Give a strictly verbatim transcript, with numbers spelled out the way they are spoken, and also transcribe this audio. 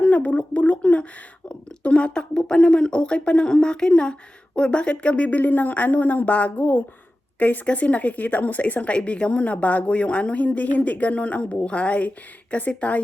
Na, bulok-bulok na, tumatakbo pa naman, okay pa ng makina. O bakit ka bibili ng ano, ng bago? Kaysa kasi nakikita mo sa isang kaibigan mo na bago yung ano, hindi, hindi ganon ang buhay. Kasi tayo